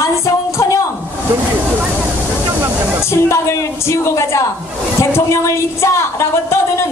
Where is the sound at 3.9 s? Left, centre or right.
Left.